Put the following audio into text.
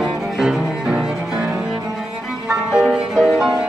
(no speech)